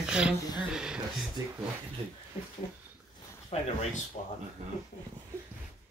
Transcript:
Stick the landing. Find the right spot.